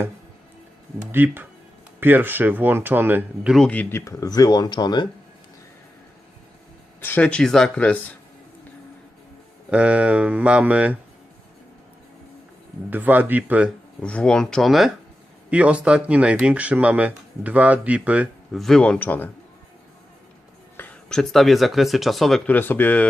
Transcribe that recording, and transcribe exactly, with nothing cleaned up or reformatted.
Dip pierwszy włączony, drugi dip wyłączony. Trzeci zakres e, mamy dwa dipy włączone i ostatni, największy, mamy dwa dipy wyłączone. Przedstawię zakresy czasowe, które sobie.